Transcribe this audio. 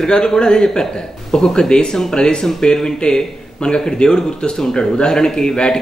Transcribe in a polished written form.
గారు కూడా అదే చెప్పారట. ఒక్కొక్క దేశం ప్రదేశం పేరు వింటే మనకు అక్కడ దేవుడు గుర్తొస్తూ ఉంటాడు. ఉదాహరణకి.